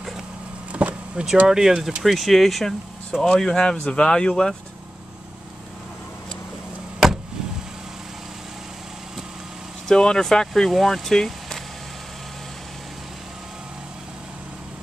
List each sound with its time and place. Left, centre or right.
0.7 s vehicle: right
1.5 s speech: centre
7.0 s vehicle: centre
9.8 s speech: centre